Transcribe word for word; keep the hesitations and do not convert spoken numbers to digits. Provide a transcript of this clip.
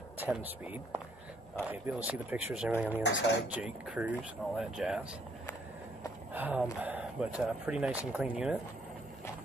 ten speed. Uh, you'll be able to see the pictures and everything on the inside, Jake, Cruise, and all that jazz. Um, but uh, pretty nice and clean unit.